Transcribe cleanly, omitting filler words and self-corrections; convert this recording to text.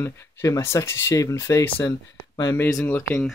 Show you my sexy shaven face and my amazing looking.